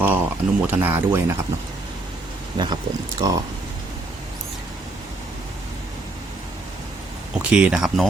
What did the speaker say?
ก็อนุโมทนาด้วยนะครับเนาะ นะครับผมก็ โอเคนะครับเนาะ